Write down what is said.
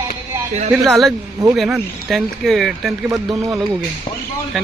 फिर अलग हो गए ना, 10th के बाद दोनों अलग हो गए।